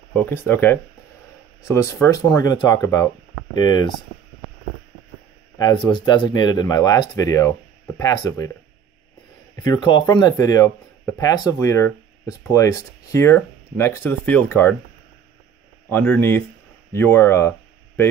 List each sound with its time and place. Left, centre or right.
0.1 s speech: centre
5.6 s speech: centre
9.6 s speech: centre
15.9 s speech: centre